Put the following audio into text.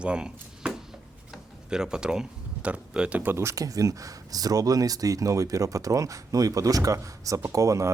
Вам піропатрон этой подушки. Він зроблений, стоїть новий піропатрон. Ну і подушка запакована.